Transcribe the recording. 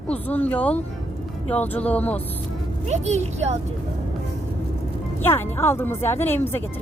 Uzun yol yolculuğumuz. Ve ilk yolculuğumuz. Yani aldığımız yerden evimize getirmek.